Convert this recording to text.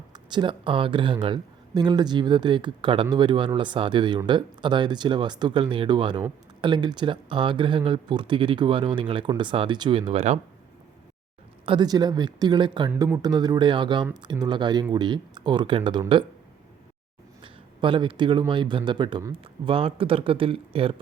ചില ആഗ്രഹങ്ങൾ നിങ്ങളുടെ ജീവിതത്തിലേക്ക് കടന്നു വരുവാനുള്ള സാധ്യതയുണ്ട്. അതായത് ചില വസ്തുക്കൾ നേടുവാനോ അല്ലെങ്കിൽ ചില ആഗ്രഹങ്ങൾ പൂർത്തീകരിക്കുവാനോ നിങ്ങളെക്കൊണ്ട് സാധിച്ചു എന്ന് വരാം. അത് ചില വ്യക്തികളെ കണ്ടുമുട്ടുന്നതിലൂടെയാകാം എന്നുള്ള കാര്യം കൂടി ഓർക്കേണ്ടതുണ്ട്. പല വ്യക്തികളുമായി ബന്ധപ്പെട്ടും വാക്ക് തർക്കത്തിൽ.